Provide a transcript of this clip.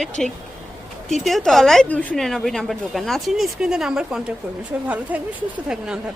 ঠিক তৃতীয় তলায় 299 নাম্বার দোকান। না চিনলে স্ক্রিনে নাম্বার কন্ট্যাক্ট করবেন। সবাই ভালো থাকবেন, সুস্থ থাকবেন। আল্লাহ।